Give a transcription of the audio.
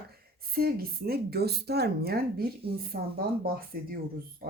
Sevgisini göstermeyen bir insandan bahsediyoruz.